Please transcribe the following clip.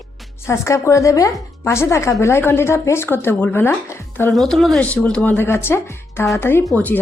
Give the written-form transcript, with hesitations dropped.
Subscribe করে দেবে, পাশে থাকা বেল আইকনটিটা প্রেস করতে ভুলবে না, তাহলে নতুন নতুন রেসিপিগুলো তোমাদের কাছে তাড়াতাড়ি পৌঁছে যাবে।